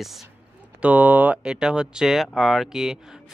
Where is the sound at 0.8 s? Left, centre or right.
Right.